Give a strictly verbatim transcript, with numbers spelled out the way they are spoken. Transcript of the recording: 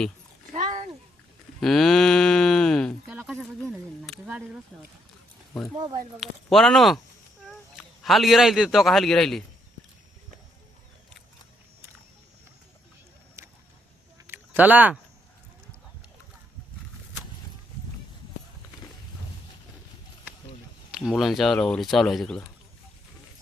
हम्म. त्याला कशाचं घेणं देणं नाही, ते गाडीत बसला होता. मोबाईल बघत. पोरानो, हलगी राहिली तो का? हलगी राहिली. चला. मुलांच्या आवरावरी चालू आहे तिकडं.